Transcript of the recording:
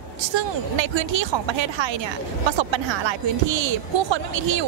ซึ่งในพื้นที่ของประเทศไทยเนี่ยประสบปัญหาหลายพื้นที่ ผู้คนไม่มีที่อยู่